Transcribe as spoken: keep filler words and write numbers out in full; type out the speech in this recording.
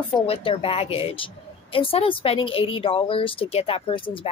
With their baggage. Instead of spending eighty dollars to get that person's